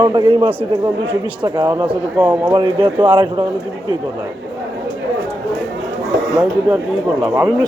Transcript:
টাকা এই মাছই দেখলাম 220 টাকা, এখন আছে একটু কম। আবার এটা তো 250 টাকা নিচে বিক্রি হতো না। না, এই জন্য আর কি করলাম আমি।